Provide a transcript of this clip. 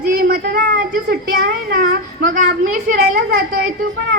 मतदानाची सुट्टी आहे ना, मग आम्ही फिरायला जातोय, तू पण.